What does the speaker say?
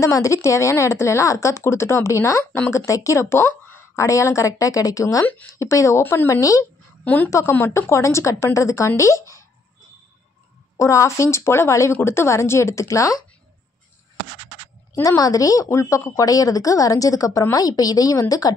இந்த மாதிரி தேவையான இடத்துலலாம் அர்க்காத் கொடுத்துட்டோம் அப்படின்னா நமக்கு தைக்கிறப்போ அடையாளம் கரெக்டாக கிடைக்குங்க. இப்போ இதை ஓப்பன் பண்ணி முன்பக்கம் மட்டும் குடஞ்சி கட் பண்ணுறதுக்காண்டி ஒரு 1/2 இன்ச் போல் வளைவு கொடுத்து வரைஞ்சி எடுத்துக்கலாம். இந்த மாதிரி உள்பக்கம் குடையிறதுக்கு வரைஞ்சதுக்கப்புறமா இப்போ இதையும் வந்து கட்